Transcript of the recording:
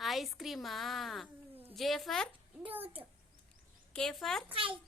Ice క్రీమా? J for? K for?